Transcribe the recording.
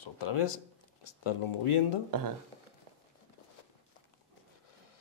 Otra vez, estarlo moviendo. Ajá.